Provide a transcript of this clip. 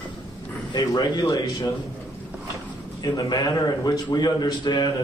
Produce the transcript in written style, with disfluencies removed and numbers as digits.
A regulation in the manner in which we understand.